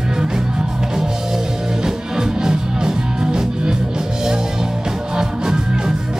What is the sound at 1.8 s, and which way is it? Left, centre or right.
Music, centre.